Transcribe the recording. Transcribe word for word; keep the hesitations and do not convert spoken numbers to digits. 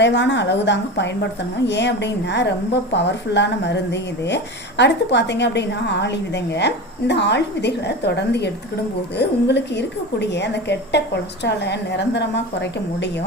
குறைவான அளவு தாங்க பயன்படுத்தணும். ஏன் அப்படின்னா ரொம்ப பவர்ஃபுல்லான மருந்து இது. அடுத்து பார்த்தீங்க அப்படின்னா ஆளி விதைங்க. இந்த ஆளி விதைகளை தொடர்ந்து எடுத்துக்கிடும் போது உங்களுக்கு இருக்கக்கூடிய அந்த கெட்ட கொலஸ்ட்ராலை நிரந்தரமாக குறைக்க முடியும்.